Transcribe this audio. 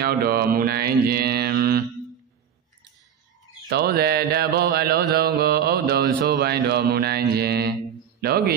မြောက်တော်မူနိုင်ခြင်း၊ 31 ဘုံအလုံးစုံကို ဥဿုံစိုးပိုင်တော်မူနိုင်ခြင်း၊ လောကီ